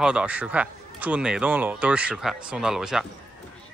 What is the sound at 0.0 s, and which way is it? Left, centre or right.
Speech, centre.